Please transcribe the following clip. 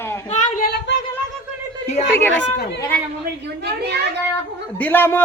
मावल्याला बघायला का कोणीतरी? ही आहे असं काम. एखादा मोबाईल घेऊन देत नाही जाय बापू मग. दिला.